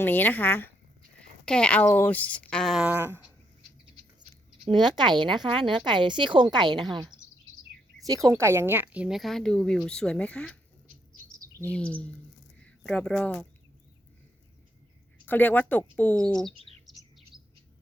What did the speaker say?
นี้นะคะ แค่เอา เนื้อไก่นะคะ เนื้อไก่ซี่โครงไก่นะคะ ซี่โครงไก่อย่างเงี้ยเห็นไหมคะ ดูวิวสวยไหมคะ นี่ รอบๆเขาเรียกว่าตกปู